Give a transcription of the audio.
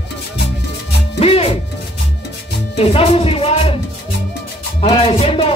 Miren, estamos igual agradeciendo.